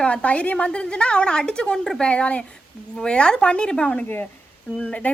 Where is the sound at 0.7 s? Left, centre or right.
Left.